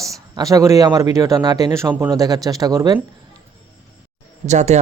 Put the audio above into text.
আশা করি আমার ভিডিওটা না টেনে সম্পূর্ণ দেখার চেষ্টা করবেন, যাতে।